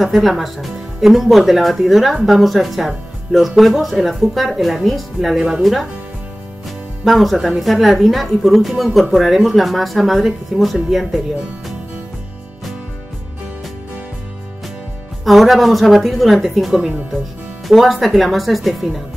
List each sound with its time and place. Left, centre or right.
0.0 s speech: centre
7.1 s speech: centre
15.2 s speech: centre